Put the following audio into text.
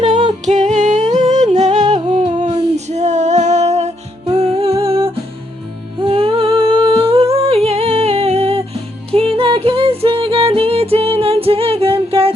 이렇게 나 혼자 우, 예. 기나긴 시간이 지난 지금까지.